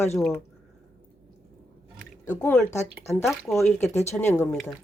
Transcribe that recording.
가지고 뚜껑을 다 안 닫고 이렇게 데쳐낸 겁니다.